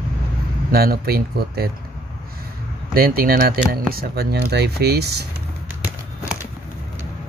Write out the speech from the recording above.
Nano paint coated. Then tingnan natin ang isa pa niyang dry face.